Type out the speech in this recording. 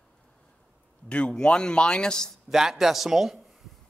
Do 1 minus that decimal.